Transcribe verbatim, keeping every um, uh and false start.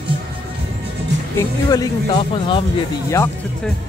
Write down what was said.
Gegenüberliegend davon haben wir die Jagdhütte.